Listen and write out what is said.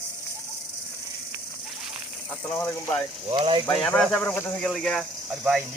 আসসালামু আলাইকুম ভাই। ওয়ালাইকুম। ভাই, আমরা আছে আপনার কথা গেল গিয়া। আরে ভাই।